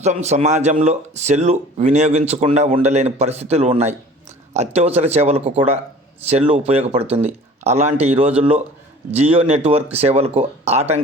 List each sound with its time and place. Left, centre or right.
0.0 s speech: right